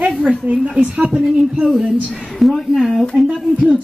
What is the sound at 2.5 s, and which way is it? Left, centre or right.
Speech, centre.